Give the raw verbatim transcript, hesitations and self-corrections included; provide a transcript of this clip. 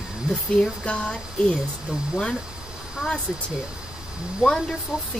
The fear of God is the one positive, wonderful feeling.